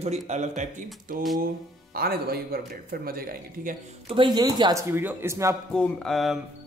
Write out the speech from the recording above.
थोड़ी अलग टाइप की। तो आने दो भाई एक बार अपडेट, फिर मजे आएंगे, ठीक है। तो भाई यही थी आज की वीडियो, इसमें आपको।